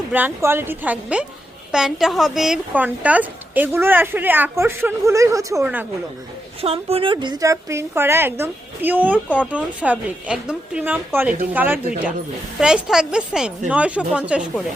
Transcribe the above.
Brand quality থাকবে, প্যান্টটা হবে কন্ট্রাস্ট। এগুলোর আসলে আকর্ষণগুলোই হচ্ছে ওড়নাগুলো, সম্পূর্ণ ডিজিটাল প্রিন্ট করা, একদম pure cotton fabric, একদম premium quality. Colour দুইটা, প্রাইস থাকবে সেম 950 করে।